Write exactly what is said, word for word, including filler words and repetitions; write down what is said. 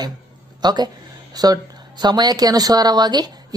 Okay, so ಸಮಯಕ್ಕೆ ಅನುಸಾರವಾಗಿ.